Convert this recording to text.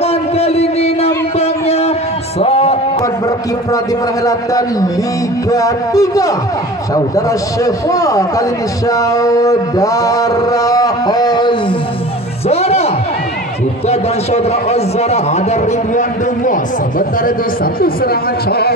Kali ini nampaknya saat berkiprah di perhelatan Liga 3. Saudara Shefa kali ini Saudara Ozara. Sudah dan Saudara Ozara ada Ridwan Dewa. Sementara itu satu serangan.